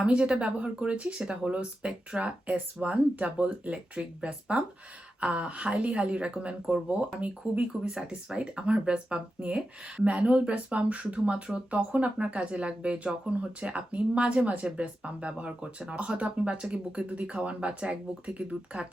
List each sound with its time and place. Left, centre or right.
0.0 s speech: right